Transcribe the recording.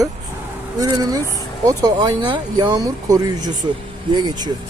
Ürünümüz oto ayna yağmur koruyucusu diye geçiyor.